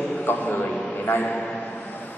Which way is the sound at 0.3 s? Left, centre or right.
Left.